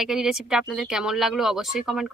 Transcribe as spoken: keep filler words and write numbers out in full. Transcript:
রেসিপিটা আপনাদের কেমন লাগলো অবশ্যই কমেন্ট।